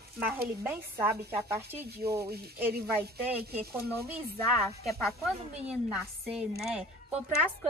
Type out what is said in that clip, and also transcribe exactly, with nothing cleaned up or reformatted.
Mas ele bem sabe que a partir de hoje ele vai ter que economizar, que é pra quando o menino nascer, né? Comprar as coisas.